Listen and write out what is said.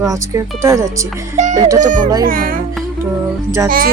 আজকে কোথায় যাচ্ছি এটা তো বলাই হয় না। তো যাচ্ছি।